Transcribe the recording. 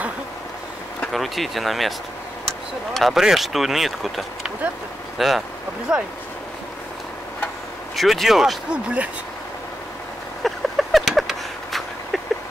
Крутите на место. Все, давай. Обрежь ту нитку-то. Вот это? Да. Обрезай. Что делаешь? А, фу, блядь.